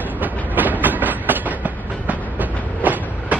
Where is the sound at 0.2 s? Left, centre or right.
Right.